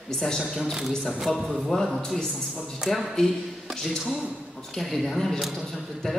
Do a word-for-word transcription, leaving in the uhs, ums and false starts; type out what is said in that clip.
Mais c'est à chacun de trouver sa propre voie, dans tous les sens propres du terme. Et je les trouve, en tout cas l'année dernière, mais j'ai entendu un peu tout à l'heure,